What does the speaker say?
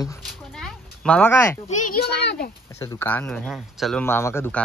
मामा कहाँ है? वीडियो बनाते हैं। अच्छा, दुकान में है। चलो मामा का दुकान।